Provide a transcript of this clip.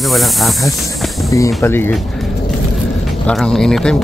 Walang ahas. Tingin yung paligid. Parang anytime.